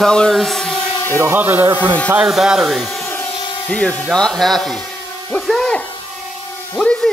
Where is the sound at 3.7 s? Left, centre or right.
Left.